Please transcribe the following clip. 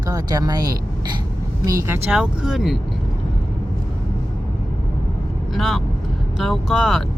ก็จะไม่มีกระเช้าขึ้น นอกเขาก็